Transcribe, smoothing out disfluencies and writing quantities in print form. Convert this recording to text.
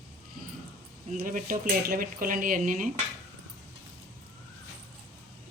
ఇందులో పెట్టి ప్లేట్లో పెట్టుకోవాలండి ఇవన్నీ.